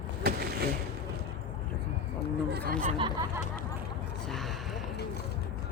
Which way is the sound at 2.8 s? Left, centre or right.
Right.